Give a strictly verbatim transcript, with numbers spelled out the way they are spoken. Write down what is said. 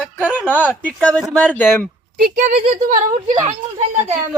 করে না টিক্কা বেশি মার দেম। টিকা বেজে তোমার উঠছিল আঙুল ফেলে দেম।